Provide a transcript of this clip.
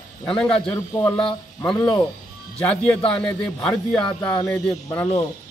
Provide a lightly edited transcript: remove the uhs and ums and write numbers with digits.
ఘనంగా జరుపుకోవాలా. మనలో జాతీయత అనేది, భారతీయత అనేది మనలో.